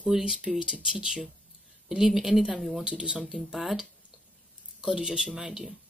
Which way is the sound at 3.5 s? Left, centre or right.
Centre.